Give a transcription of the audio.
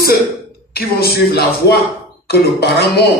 Ceux qui vont suivre la voie que le parent mort.